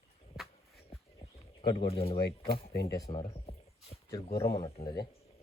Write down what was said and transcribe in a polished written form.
ఇక్కడ కూడా చూడండి, వైట్తో పెయింట్ వేస్తున్నారు. గుర్రం ఉన్నట్టుంది అది.